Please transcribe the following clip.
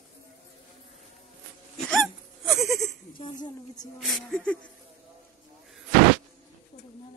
चल चल।